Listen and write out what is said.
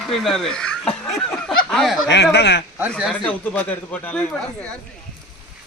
இந்தாங்க. அரிசி. கரெக்டா உத்து பார்த்து எடுத்து போட்டாலே. அரிசி அரிசி.